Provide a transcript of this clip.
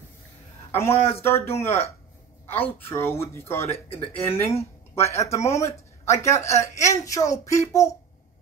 I'm gonna start doing a outro, what you call it, in the ending. But at the moment, I got an intro, people.